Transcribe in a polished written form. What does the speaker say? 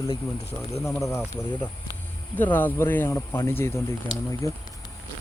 ലേക്ക് വേണ്ടി സ്വാഗതം. ഇത് നമ്മുടെ റാസ്ബെറി കേട്ടോ. ഇത് റാസ്ബെറി ഞങ്ങളുടെ പണി ചെയ്തുകൊണ്ടിരിക്കുകയാണ്. നോക്കിയോ.